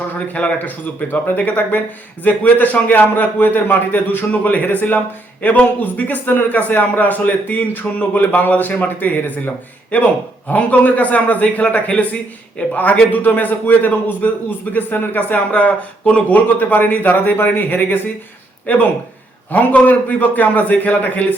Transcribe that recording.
সরাসরি খেলার একটা সুযোগ পেত। আপনারা দেখে থাকবেন যে কুয়েতের সঙ্গে আমরা কুয়েতের মাটিতে 2-0 গোলে হেরেছিলাম এবং উজবেকিস্তানের কাছে আমরা আসলে 3-0 গোলে বাংলাদেশের মাটিতে হেরেছিলাম। এবং হংকংয়ের কাছে আমরা যেই খেলাটা খেলেছি, আগের দুটো ম্যাচে কুয়েত এবং উজবেকিস্তানের কাছে আমরা কোনো গোল করতে পারিনি, দাঁড়াতে পারিনি, হেরে গেছি। এবং হংকংয়ের বিপক্ষে আমরা যে খেলাটা খেলেছি।